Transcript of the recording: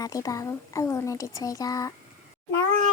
သေးပါဘူး။အဲ့လိုနဲ့ဒီချေက မဝ။